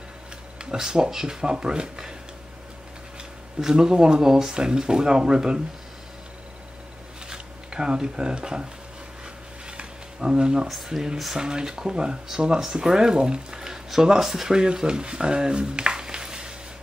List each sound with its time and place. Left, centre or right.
0.7 s speech: centre
3.6 s speech: centre
7.2 s speech: centre
9.7 s a sound: right
10.9 s speech: centre